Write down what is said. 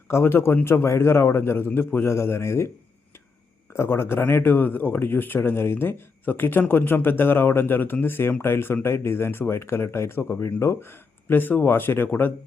కాకపోతే కొంచెం వైడ్గా రావడం జరుగుతుంది పూజా గది అనేది. అక్కడ గ్రనైట్ ఒకటి యూస్ చేయడం జరిగింది. సో కిచెన్ కొంచెం పెద్దగా రావడం జరుగుతుంది. సేమ్ టైల్స్ ఉంటాయి, designs white colour tiles, ఒక window plus wash area కూడా.